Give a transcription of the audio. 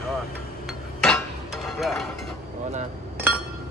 Rồi. Chưa? Rồi nè.